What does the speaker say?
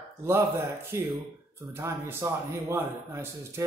Loved that cue from the time he saw it, and he wanted it. And I says,